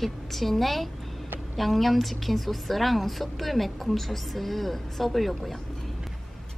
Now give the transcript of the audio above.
키친의 양념치킨 소스랑 숯불 매콤 소스 써보려고요.